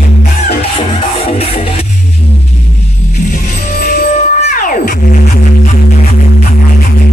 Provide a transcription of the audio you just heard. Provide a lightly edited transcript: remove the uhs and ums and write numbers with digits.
(no speech)